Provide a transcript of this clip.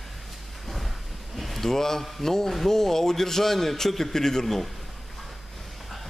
Два. Ну, а удержание, что ты перевернул?